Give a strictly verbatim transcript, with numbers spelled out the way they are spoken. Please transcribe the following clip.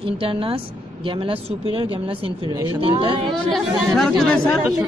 Internus, gemellus superior, gemellus inferior, এই তিনটা। Sir, কোথায় স্যার?